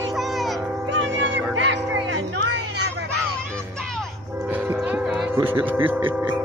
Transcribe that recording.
Look at.